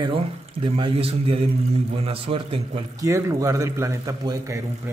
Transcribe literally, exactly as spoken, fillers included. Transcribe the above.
De mayo es un día de muy buena suerte. En cualquier lugar del planeta puede caer un